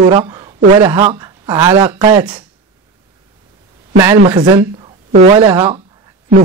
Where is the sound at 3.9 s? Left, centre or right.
Centre.